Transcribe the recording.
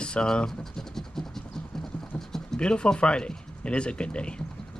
Beautiful Friday. It is a good day.